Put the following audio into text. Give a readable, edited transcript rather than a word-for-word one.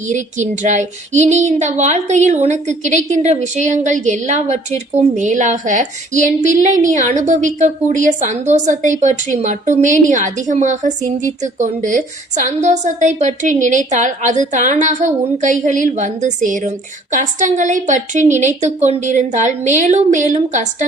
இருக்கின்றாய். இனி இந்த வாழ்க்கையில் உனக்கு கிடைக்கின்ற விஷயங்கள் எல்லாவற்றிற்கும் மேலாக என் பிள்ளை நீ அனுபவிக்கக்கூடிய சந்தோஷத்தை பற்றி மட்டுமே நீ அதிகமாக சிந்தித்து கொண்டு சந்தோஷத்தை பற்றி நினைத்தால் அது தானாக உன் கைகளில் வந்து சேரும். கஷ்டங்களை பற்றி நினைத்து கொண்டிருந்தால் மேலும் மேலும் கஷ்டங்கள்.